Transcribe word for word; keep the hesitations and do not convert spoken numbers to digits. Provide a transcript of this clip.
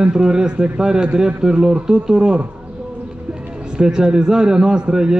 Pentru respectarea drepturilor tuturor. Specializarea noastră.